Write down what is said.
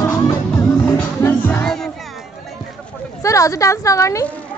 Sir हजुर dance नगर्ने?